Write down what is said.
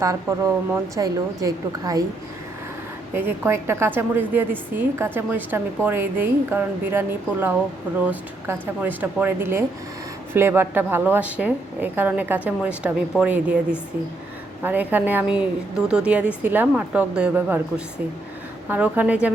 তারপরও মন চাইলো যে একটু খাই। এই যে কয়েকটা কাঁচামরিচ দিয়ে দিচ্ছি। কাঁচামরিচটা আমি পরেই দেই, কারণ বিরিয়ানি, পোলাও, রোস্ট কাঁচামরিচটা পরে দিলে ফ্লেভারটা ভালো আসে, এই কারণে কাঁচামরিচটা আমি পরেই দিয়ে দিচ্ছি। আর এখানে আমি দুধও দিয়ে দিছিলাম আর টক দইও ব্যবহার করছি। আর ওখানে যে আমি